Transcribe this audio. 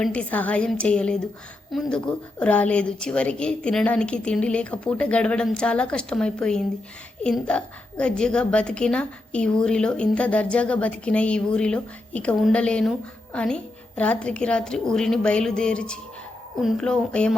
సహాయం చేయలేదు, ముందుకు రాలేదు. చివరికి తినడానికి తిండి లేక పూట గడవడం చాలా కష్టమైపోయింది. ఇంత గజ్జగా బతికిన ఈ ఊరిలో, ఇంత దర్జాగా బతికిన ఈ ఊరిలో ఇక ఉండలేను అని రాత్రికి రాత్రి ఊరిని బయలుదేర్చి ఒంట్లో.